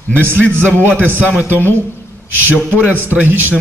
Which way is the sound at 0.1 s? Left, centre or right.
Right.